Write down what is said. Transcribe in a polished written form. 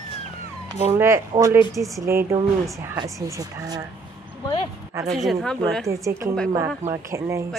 Bung le already se le dong mi se hahsing se thanng ha. Aro bini kma te checking ma kma khe nai.